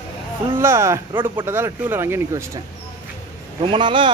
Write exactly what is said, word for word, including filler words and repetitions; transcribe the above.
ஃபுல்லாக road போட்டதால் two wheeler அங்கேயே நிற்க வச்சிட்டேன். ரொம்ப நாளாக.